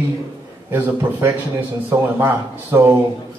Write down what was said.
Is a perfectionist, and so am I. So.